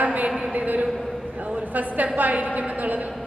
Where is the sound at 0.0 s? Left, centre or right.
Right.